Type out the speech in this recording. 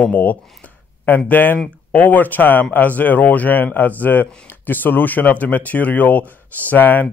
And then over time, as the erosion, as the dissolution of the material, sand